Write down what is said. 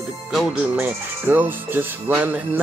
The golden man. Girls just running.